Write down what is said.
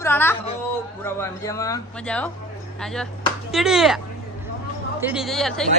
રાણા. પૂરા મજામાં? મજા આવો. હા, જો તીડી તીડી તૈયાર થઈ ગઈ.